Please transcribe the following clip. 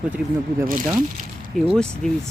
Потрібна буде вода. І ось, дивіться.